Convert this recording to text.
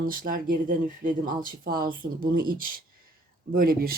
Yanlışlar geriden üfledim, al şifa olsun, bunu iç. Böyle bir